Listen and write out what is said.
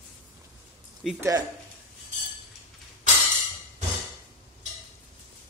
Eat that.